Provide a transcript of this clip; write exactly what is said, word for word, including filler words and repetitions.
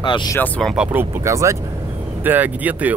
А сейчас вам попробую показать. Да, где ты?